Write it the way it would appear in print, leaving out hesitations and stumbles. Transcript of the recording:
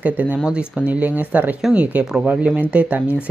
Que tenemos disponible en esta región y que probablemente también se